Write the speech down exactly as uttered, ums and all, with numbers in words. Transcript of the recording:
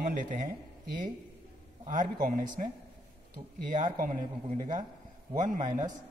लेते हैं, A R भी कॉमन है इसमें, तो A R common लेने पर हमको मिलेगा वन माइनस।